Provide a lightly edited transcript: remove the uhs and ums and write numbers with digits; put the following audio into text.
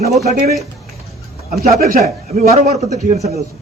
अण्णाभाऊ साठे आमची अपेक्षा आहे, आम्ही वारंवार प्रत्येक ठिकाणी सांगत असतो.